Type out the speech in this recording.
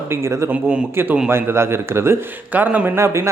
அப்படிங்கிறது ரொம்பவும் முக்கியத்துவம் வாய்ந்ததாக இருக்கிறது. காரணம் என்ன அப்படின்னா,